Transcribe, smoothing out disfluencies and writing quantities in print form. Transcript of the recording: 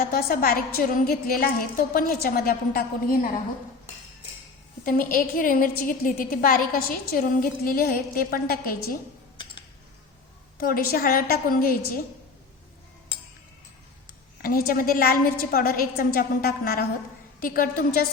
तो असा बारीक चिरून घेतलेला आहे, तो पण ह्याच्यामध्ये आपण टाकून घेणार आहोत. इथं मी एक हिरवी मिरची घेतली होती, ती बारीक अशी चिरून घेतलेली आहे, ते पण टाकायची. थोडीशी हळद टाकून घ्यायची आणि ह्याच्यामध्ये लाल मिरची पावडर 1 चमचा आपण टाकणार आहोत. तिखट तुमच्या